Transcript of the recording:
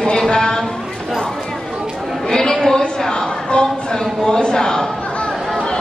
便当，云林国小、东城国小。